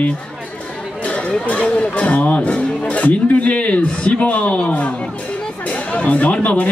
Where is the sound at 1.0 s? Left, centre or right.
Left.